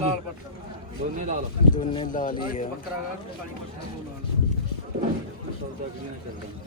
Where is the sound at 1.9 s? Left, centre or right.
Centre.